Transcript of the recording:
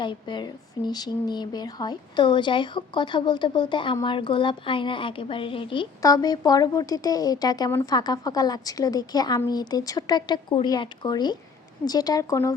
টাইপের ফিনিশিং নিয়ে বের হয়। তো যাই হোক, কথা বলতে বলতে আমার গোলাপ আয়না একেবারে রেডি। তবে পরবর্তীতে এটা কেমন ফাঁকা ফাঁকা লাগছিল দেখে আমি এতে ছোট্ট একটা কুড়ি অ্যাড করি, যেটার কোনো